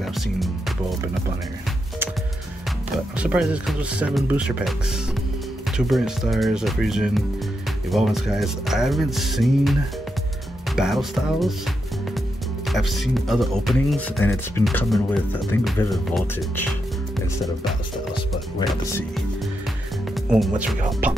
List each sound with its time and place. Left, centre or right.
0.0 s speech: centre
3.2 s speech: centre
5.8 s speech: centre
10.8 s speech: centre
12.6 s speech: centre
18.7 s speech: centre
20.2 s speech: centre